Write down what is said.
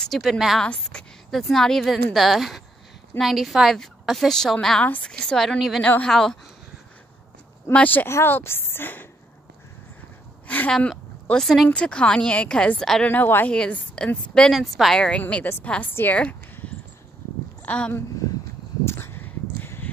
Stupid mask that's not even the 95 official mask, so I don't even know how much it helps. I'm listening to Kanye because I don't know why he has been inspiring me this past year.